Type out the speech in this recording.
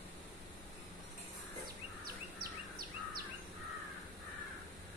(no speech)